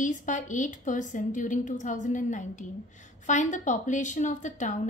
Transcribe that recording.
By 8% during 2019. Find the population of the town.